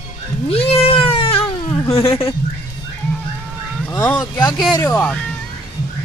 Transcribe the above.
हाँ, क्या कह रहे हो आप?